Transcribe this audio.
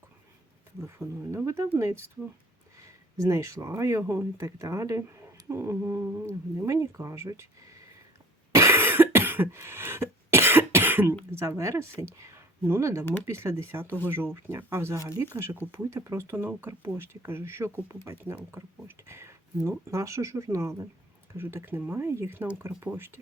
Телефоную на видавництво. Знайшла його і так далі. Вони мені кажуть, за вересень, ну, надамо після 10 жовтня. А взагалі, каже, купуйте просто на Укрпошті. Кажу, що купувати на Укрпошті? Ну, наші журнали. Кажу, так немає їх на Укрпошті.